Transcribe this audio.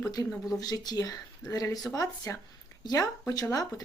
Потрібно було в житті реалізуватися, я почала.